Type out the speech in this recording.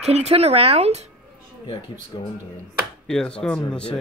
Can you turn around? Yeah, it keeps going to. Yeah, it's going in the same.